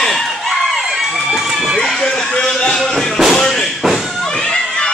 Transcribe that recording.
He's gonna feel that one in the morning.